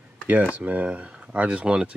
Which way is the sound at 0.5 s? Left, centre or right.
Right.